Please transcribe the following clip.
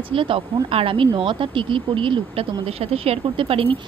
ছিল তখন আর আমি নথ আর টিকলি পরিয়ে লুকটা তোমাদের সাথে শেয়ার করতে পারিনি।